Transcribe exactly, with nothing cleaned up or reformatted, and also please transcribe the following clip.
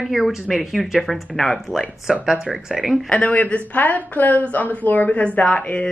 In here, which has made a huge difference, and now I have the lights, so that's very exciting. And then we have this pile of clothes on the floor because that is